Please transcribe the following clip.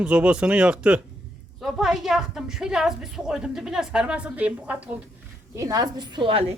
Zobasını yaktı. Sobayı yaktım. Şöyle az bir su koydum. Dibine sarmasın diyeyim. Bu kat oldu. Yine az bir su alayım.